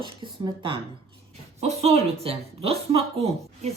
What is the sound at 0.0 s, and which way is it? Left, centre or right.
A woman's voice, centre.